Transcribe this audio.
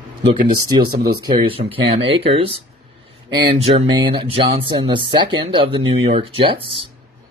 Looking to steal some of those carries from Cam Akers. And Jermaine Johnson II of the New York Jets.